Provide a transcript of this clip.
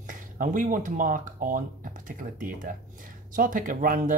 And we want to mark on a particular data. So I'll pick a random.